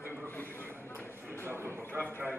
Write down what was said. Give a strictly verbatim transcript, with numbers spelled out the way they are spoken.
Roku życia. Autopoprawka.